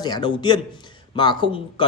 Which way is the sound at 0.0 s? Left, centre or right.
Centre.